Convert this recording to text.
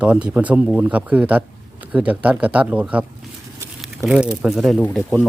ตอนที่เพิ่นสมบูรณ์ครับ คืออยากตัดก็ตัดโลดครับ ก็เลยเพิ่นก็ได้ลูกได้ผล